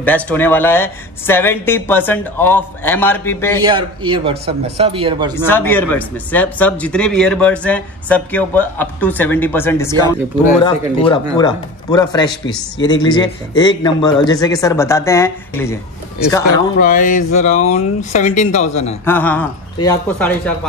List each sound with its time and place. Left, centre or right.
0.0 s speech: centre
3.6 s speech: centre
5.3 s speech: centre
11.0 s speech: centre
16.7 s speech: left
19.0 s speech: centre